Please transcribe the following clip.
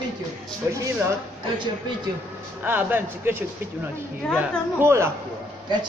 Pityu. Hogy hívnak? Köcsög Pityu. Á, Bence, Köcsög Pityunak hívják. Hol lakol?